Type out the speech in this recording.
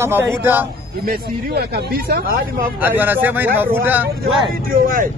Mafuta imesiriwa kabisa. Hadi wanasema hii ni mafuta.